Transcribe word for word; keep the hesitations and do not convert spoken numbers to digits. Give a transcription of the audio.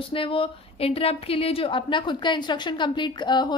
उसने वो इंटरप्ट के लिए जो अपना खुद का इंस्ट्रक्शन कंप्लीट।